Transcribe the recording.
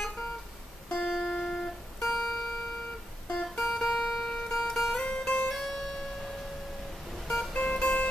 (no speech)